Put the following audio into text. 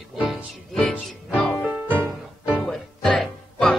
10, 10, 9, 1, 2, 3, 4.